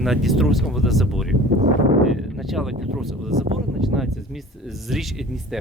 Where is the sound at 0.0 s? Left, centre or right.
Centre.